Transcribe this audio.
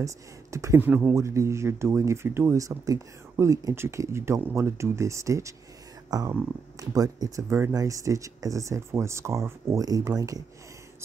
Depending on what it is you're doing. If you're doing something really intricate, you don't want to do this stitch. But it's a very nice stitch, as I said, for a scarf or a blanket.